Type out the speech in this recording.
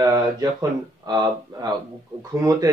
যখন ঘুমোতে।